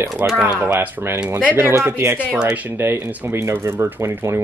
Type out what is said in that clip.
Like one of the last remaining ones. You're going to look at the expiration date, and it's going to be November 2021.